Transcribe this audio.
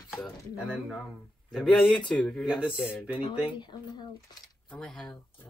So. And then And be on YouTube if you're not we have this scared. spinny thing. I wanna help. I'm gonna help.